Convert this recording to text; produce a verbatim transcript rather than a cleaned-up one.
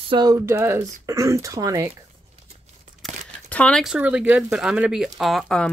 So does tonic. Tonics are really good, but I'm gonna be uh, um,